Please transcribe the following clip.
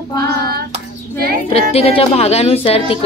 प्रत्येकाच्या भागानुसार.